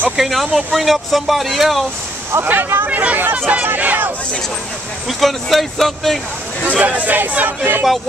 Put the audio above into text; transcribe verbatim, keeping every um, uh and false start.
Okay, now I'm gonna bring up somebody else. Okay, now I'm gonna bring up somebody else who's gonna say something. Who's gonna say something about.